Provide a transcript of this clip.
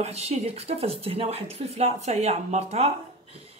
واحد الشيء ديال الكفتة، فزدت هنا واحد الفلفله حتى هي عمرتها.